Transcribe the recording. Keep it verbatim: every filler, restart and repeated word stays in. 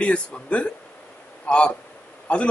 Radius வந்து R. அதுல.